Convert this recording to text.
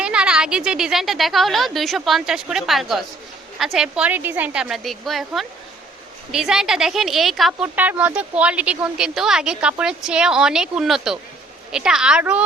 আর আগে যে ডিজাইনটা দেখা হলো 250 করে পার গজ। আচ্ছা, এরপরের ডিজাইনটা আমরা দেখবো এখন। ডিজাইনটা দেখেন, এই কাপড়টার মধ্যে কোয়ালিটি গুণ কিন্তু আগে কাপড়ের চেয়ে অনেক উন্নত। এটা আরো